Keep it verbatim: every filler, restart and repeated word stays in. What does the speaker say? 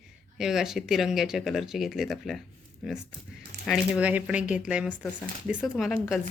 हे बघा, असे तिरंग्याच्या कलरचे घेतलेत आपल्या मस्त. आणि हे बघा, हे पण एक घेतलं आहे मस्त असा. दिसतो तुम्हाला गज.